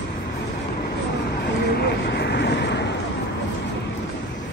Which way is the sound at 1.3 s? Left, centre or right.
Left.